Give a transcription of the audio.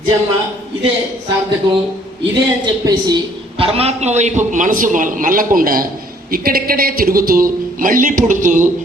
జన్మ ఇదే సార్థకం, ఇదే అని చెప్పేసి పరమాత్మ వైపు మనసు మళ్ళకుండా ఇక్కడిక్కడే తిరుగుతూ మళ్ళీ పుడుతూ.